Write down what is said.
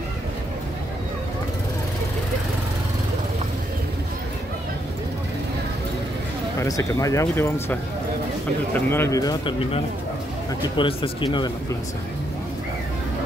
Parece que no hay audio. Vamos a, antes de terminar el video, a terminar aquí por esta esquina de la plaza.